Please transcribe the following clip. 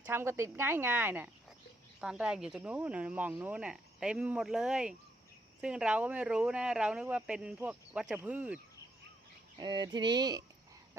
ชำก็ติดง่ายๆน่ะ ตอนแรกอยู่ตรงนู้นน่ะมองนู้นน่ะเต็มหมดเลย ซึ่งเราก็ไม่รู้นะ เรานึกว่าเป็นพวกวัชพืช ทีนี้